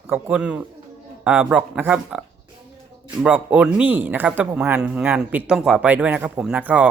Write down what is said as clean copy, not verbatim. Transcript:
ขอบคุณ บล็อกนะครับ บล็อกโอนนี่นะครับถ้าผมอ่านงานปิดต้องขอไปด้วยนะครับผมนะก็